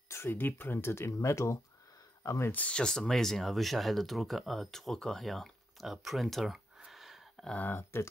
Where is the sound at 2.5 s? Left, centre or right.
Centre.